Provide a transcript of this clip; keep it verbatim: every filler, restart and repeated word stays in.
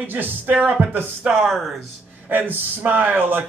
Just stare up at the stars and smile like